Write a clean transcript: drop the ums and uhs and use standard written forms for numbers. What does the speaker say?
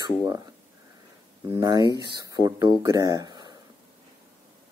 हुआ। Nice photograph.